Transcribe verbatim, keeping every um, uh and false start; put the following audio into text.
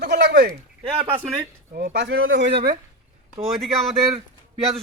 কতক্ষণ লাগবে? এ আর পাঁচ মিনিট। ও, পাঁচ মিনিটের মধ্যে হয়ে যাবে। তো ওইদিকে আমাদের পেঁয়াজ।